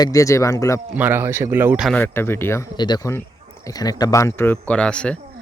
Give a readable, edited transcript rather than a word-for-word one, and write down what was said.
দিয়ে যে বানগুলো মারা হয় সেগুলো উঠানোর একটা ভিডিও। এই দেখুন, এখানে একটা বান প্রয়োগ করা আছে।